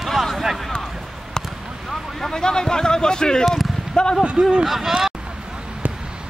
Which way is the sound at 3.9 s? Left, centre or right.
Left.